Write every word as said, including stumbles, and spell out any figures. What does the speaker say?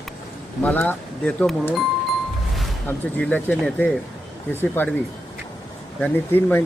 मला देतो म्हणून आमचे जिल्ह्याचे नेते के सी पाडवी यांनी तीन महिने.